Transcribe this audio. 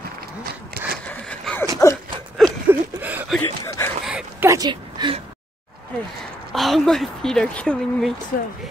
Okay, gotcha. Hey, oh, my feet are killing me. So.